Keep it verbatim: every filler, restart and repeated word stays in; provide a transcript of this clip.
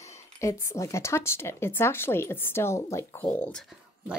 It's like I touched it. It's actually, it's still like cold. Like.